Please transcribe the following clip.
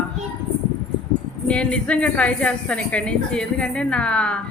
నేను నిజంగా ట్రై చేస్తాను ఇక్కడి నుంచి, ఎందుకంటే నా